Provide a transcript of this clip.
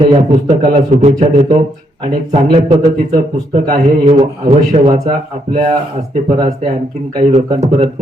या पुस्तकाला शुभेच्छा देतो आणि एक चांगल्या पद्धतीचं पुस्तक आहे, हे अवश्य वाचा. आपल्या हस्ते परास्ते आणखीन काही लोकांपर्यंत.